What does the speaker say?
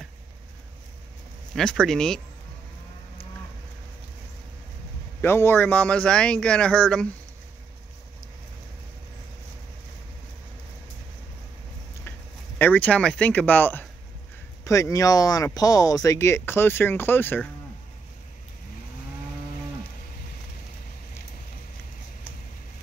That's pretty neat. Don't worry, mamas, I ain't gonna hurt them. Every time I think about putting y'all on a pause, they get closer and closer.